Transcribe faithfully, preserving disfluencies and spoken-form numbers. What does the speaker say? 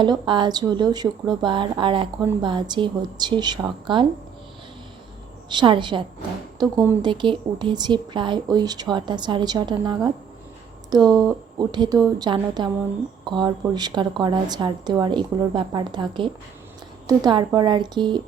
চলো, আজ হলো শুক্রবার আর এখন বাজে হচ্ছে সকাল সাড়ে সাতটা। তো ঘুম থেকে উঠেছি প্রায় ওই ছটা সাড়ে ছটা নাগাদ। তো উঠে তো জানো তেমন ঘর পরিষ্কার করা, ঝাড় দেওয়ার এগুলোর ব্যাপার থাকে। তো তারপর আর কি।